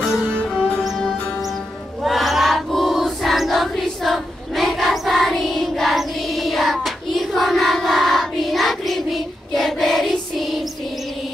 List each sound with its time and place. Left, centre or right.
0.6 s music: centre
2.0 s choir: centre